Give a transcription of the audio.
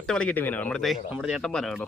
ഒറ്റ വല കിട്ടിയ മീനാണ്. നമ്മുടെ ചേട്ടന്മാരാണ് കേട്ടോ.